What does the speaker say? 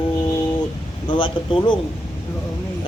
Mawatutulong. Oo nga eh.